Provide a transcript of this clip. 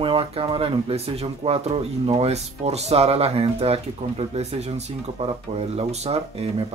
Nueva cámara en un PlayStation 4 y no es forzar a la gente a que compre el PlayStation 5 para poderla usar. Me